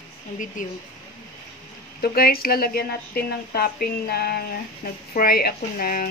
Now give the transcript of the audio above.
Ang video. Ito guys, lalagyan natin ng topping ng nag-fry ako ng